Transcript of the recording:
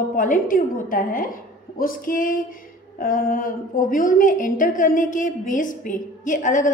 Pollen tube होता है उसके ओव्यूल में एंटर करने के बेस पे ये अलग अलग।